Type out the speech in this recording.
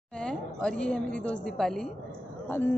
मैं और ये है मेरी दोस्त दीपाली। हम।